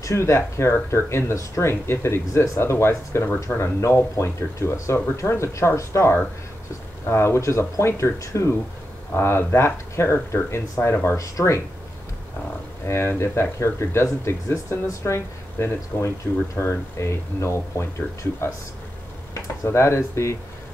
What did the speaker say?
to that character in the string if it exists. Otherwise, it's going to return a null pointer to us. So it returns a charstar, which is a pointer to that character inside of our string. And if that character doesn't exist in the string, then it's going to return a null pointer to us. So that is the